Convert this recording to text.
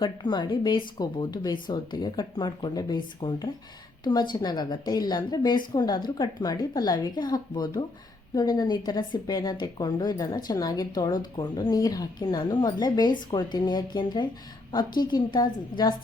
Cut ಮಾಡಿ ಬೇಯಿಸ್ಕೋಬೋದು. ಬೇಯಿಸೋ ಹೊತ್ತಿಗೆ cut ಮಾಡಿಕೊಂಡೆ ಬೇಯಿಸ್ಕೊಂಡ್ರೆ ತುಂಬ ಚೆನ್ನಾಗಾಗತ್ತೆ. ಇಲ್ಲಾಂದರೆ ಬೇಯಿಸ್ಕೊಂಡಾದರೂ ಕಟ್ ಮಾಡಿ ಪಲಾವಿಗೆ ಹಾಕ್ಬೋದು. ನೋಡಿ, ನಾನು ಈ ಥರ ಸಿಪ್ಪೆಯನ್ನು ತೆಕ್ಕೊಂಡು ಇದನ್ನು ಚೆನ್ನಾಗಿ ತೊಳೆದ್ಕೊಂಡು ನೀರು ಹಾಕಿ ನಾನು ಮೊದಲೇ ಬೇಯಿಸ್ಕೊಳ್ತೀನಿ. ಯಾಕೆಂದರೆ ಅಕ್ಕಿಗಿಂತ ಜಾಸ್ತಿ.